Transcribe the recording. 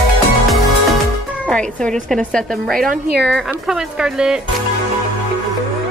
All right, so we're just gonna set them right on here. I'm coming, Scarlett.